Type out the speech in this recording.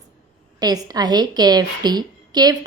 Taste आहे KFT. KFT.